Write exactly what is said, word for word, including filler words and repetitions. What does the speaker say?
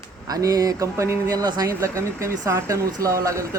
आणि कंपनीने त्यांना सांगितलं कमीत कमी सहा टन उचलावं लागेल तर.